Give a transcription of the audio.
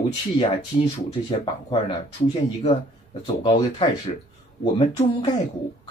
油气呀、金属这些板块呢，出现一个走高的态势。我们中概股。